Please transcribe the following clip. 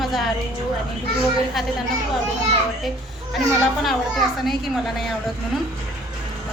माझा आरू आणि डुगू वगैरे खाते, त्यांना खूप आवडीनं आवडते आणि मला पण आवडते, असं नाही की मला नाही आवडत म्हणून.